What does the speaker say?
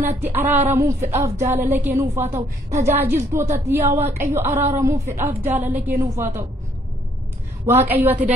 Araaramuun fedhaaf jaalala kee nuuf haa ta'u. Tajaajiltootatti, yaa Waaqayyo, araaramuun fedhaaf jaalala kee nuuf haa ta'u. Waaqayyo ati.